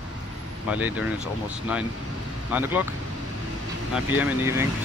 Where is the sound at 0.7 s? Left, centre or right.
Centre.